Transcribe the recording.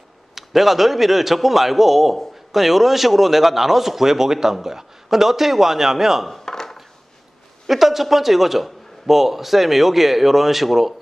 내가 넓이를 적분 말고 그냥 이런 식으로 내가 나눠서 구해보겠다는 거야. 근데 어떻게 구하냐면 일단 첫 번째 이거죠. 뭐 쌤이 여기에 이런 식으로.